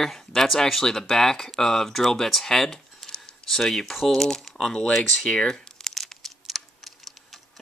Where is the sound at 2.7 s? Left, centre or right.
Left.